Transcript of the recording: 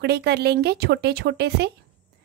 टुकड़े कर लेंगे छोटे छोटे से।